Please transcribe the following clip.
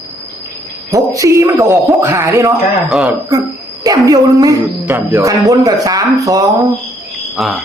64 มันก็ออก 65 เด้เนาะ ค่ะ เออ ก็แต้มเดียวนึงไหม แต้มเดียว คันบนก็ 32